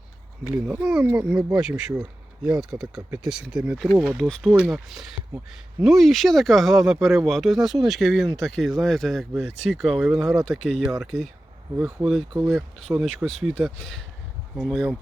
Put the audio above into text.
Длина. Ну, ми бачимо, що ягодка така 5-сантиметрова, достойна. О. Ну і ще така головна перевага. Тобто на сонечки він такий, знаєте, якби цікавий, виноград такий яркий виходить, коли сонечко світить. Воно я вам.